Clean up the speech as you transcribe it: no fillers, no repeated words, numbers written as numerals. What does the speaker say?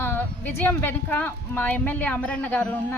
విజయం వెనుక మా ఎమ్మెల్యే అమరన్న గారు ఉన్నారు.